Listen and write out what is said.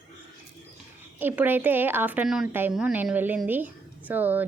ఇప్పుడైతే afternoon time నేను వెళ్ళింది. సో.